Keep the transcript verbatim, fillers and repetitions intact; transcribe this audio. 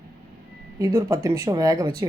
இது ஒரு பத்து நிமிஷம் வேக வச்சு.